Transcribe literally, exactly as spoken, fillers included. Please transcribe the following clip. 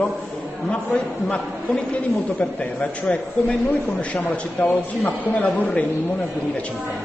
Ma, ma con i piedi molto per terra, cioè come noi conosciamo la città oggi, ma come la vorremmo nel duemilacinquanta.